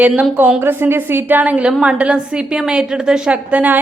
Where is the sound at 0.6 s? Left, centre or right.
Right.